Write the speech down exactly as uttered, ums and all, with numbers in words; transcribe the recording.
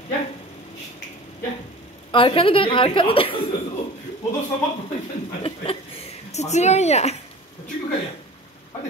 Gel. Gel. Arkanı dön, arkanı dön. Bodoslama atma kendini. Tutuyorsun ya. Çık yukarıya. Hadi.